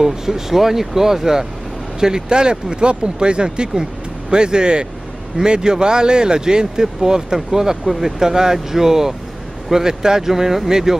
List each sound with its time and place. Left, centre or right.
0.0 s speech: centre